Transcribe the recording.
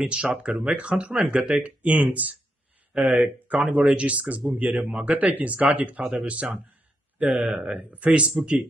Ինձ շատ գրում եք, խնդրում եմ գտեք ինձ, քանի որ էջի սկզբում երևում է, գտեք ինձ Գագիկ Թադևոսյան Facebook-ի։